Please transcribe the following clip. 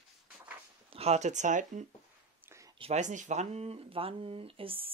Harte Zeiten. Ich weiß nicht, wann ist.